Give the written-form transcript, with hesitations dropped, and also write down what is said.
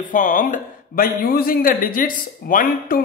Formed by using the digits 1 to